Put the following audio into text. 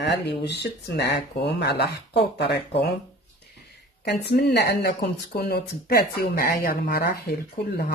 اللي وجدت معكم على حقه وطريقه. كنتمنى انكم تكونوا تبعتيو معايا المراحل كلها.